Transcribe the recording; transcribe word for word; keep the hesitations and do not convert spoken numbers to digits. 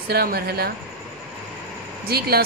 दूसरा मरहला। जी क्लास।